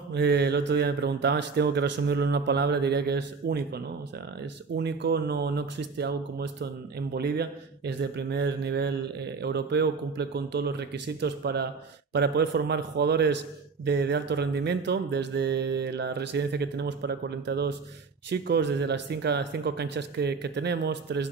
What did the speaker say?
El otro día me preguntaban si tengo que resumirlo en una palabra, diría que es único, ¿no? O sea, es único, no existe algo como esto en Bolivia, es de primer nivel europeo, cumple con todos los requisitos para poder formar jugadores de alto rendimiento, desde la residencia que tenemos para 42 chicos, desde las cinco canchas que tenemos, tres.